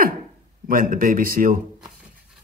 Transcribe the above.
Went the baby seal.